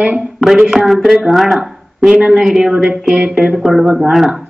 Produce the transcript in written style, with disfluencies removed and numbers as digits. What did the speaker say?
ಬಡಿಶ ಅಂದ್ರೆ ಗಾಳ, ಮೀನನ್ನು ಹಿಡಿಯುವುದಕ್ಕೆ ತೆಗೆದುಕೊಳ್ಳುವ ಗಾಳ.